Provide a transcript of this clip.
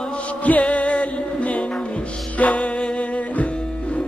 گل نمی‌شه.